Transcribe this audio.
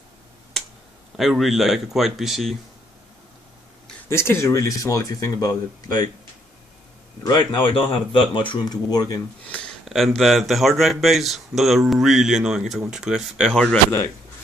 I really like a quiet PC. This case is really small if you think about it. Like, right now I don't have that much room to work in. And the hard drive bays, those are really annoying if I want to put a hard drive like.